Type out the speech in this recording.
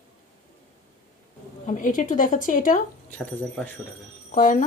আমি এটা একটু দেখাচ্ছি। এটা ৭,৫০০ টাকা। কয় আনা?